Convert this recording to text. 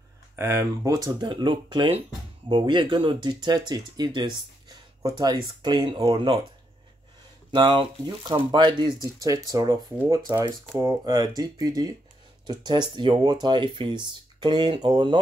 Both of them look clean, but we are going to detect it if this water is clean or not. Now you can buy this detector of water, it's called DPD, to test your water if it's clean or not.